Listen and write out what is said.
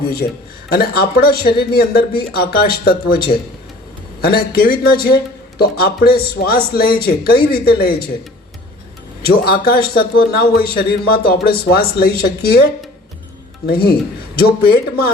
છે. અને આપણા શરીરની અંદર બી આકાશ તત્વ છે. અને કેવી રીતના છે? તો આપણે શ્વાસ લઈએ છે, કઈ રીતે લઈએ છે? જો આકાશ તત્વ ના હોય શરીરમાં તો આપણે શ્વાસ લઈ શકીએ નહીં. જો પેટમાં